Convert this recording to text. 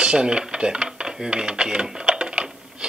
Tässä nyt hyvinkin.